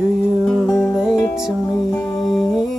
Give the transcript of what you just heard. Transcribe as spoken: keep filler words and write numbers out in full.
Do you relate to me?